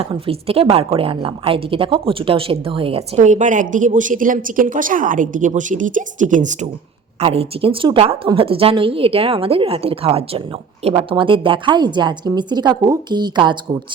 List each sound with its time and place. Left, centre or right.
0.0 s a woman's voice: right